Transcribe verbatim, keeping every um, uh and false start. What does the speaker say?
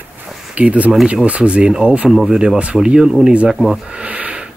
Geht es mal nicht aus Versehen auf und man würde was verlieren. Und ich sag mal,